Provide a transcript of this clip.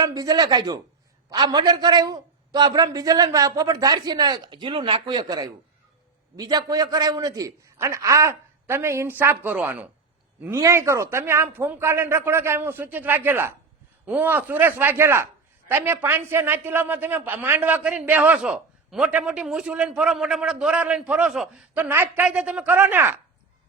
બીજલે કાઢ્યું, આ મર્ડર કરાવ્યું તો અભરામ બીજલે પોપટ ધારસીના જીલું નાકુએ કરાવ્યું, બીજા કોઈએ કરાવ્યું નથી. અને આ તમે ઇન્સાફ કરો, આનો ન્યાય કરો. તમે આમ ફૂમકા લઈને રખડો કે હું સુચિત વાઘેલા, હું સુરેશ વાઘેલા, તમે 500 નાતીલામાં તમે માંડવા કરીને બેહો છો, મોટે મોટી મૂછું લઈને ફરો, મોટા મોટા દોરા લઈને ફરો છો, તો નાચ કાયદે તમે કરો ને.